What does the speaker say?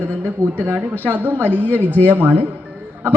വരുന്നുണ്ട് കൂറ്റനാട്. പക്ഷെ അതും വലിയ വിജയമാണ്. അപ്പോൾ